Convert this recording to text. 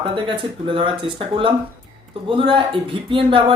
আপনাদের কাছে তুলে ধরার চেষ্টা করলাম। তো বন্ধুরা, এই ভিপিএন ব্যবহার।